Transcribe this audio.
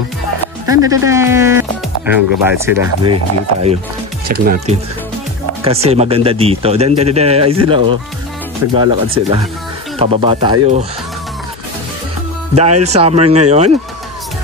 Dan, dan, dan, dan. Ayun, gabayad sila. May, dito tayo. Check natin. Kasi maganda dito. Dan, dan, dan, dan. Ay sila oh. Naglalakad sila. Pababa tayo. Dahil summer ngayon.